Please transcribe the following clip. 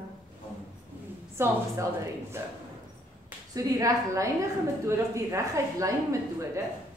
Saamgestelde rente. So die reglynige metode of die reguit lyn metode.